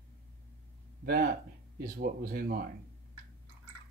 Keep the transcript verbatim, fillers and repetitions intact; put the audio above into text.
That is what was in mine.